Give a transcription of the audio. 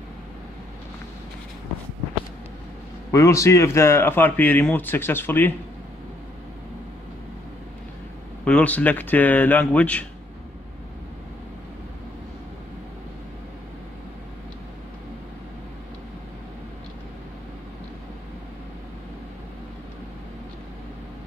We will see if the FRP removed successfully. We will select language.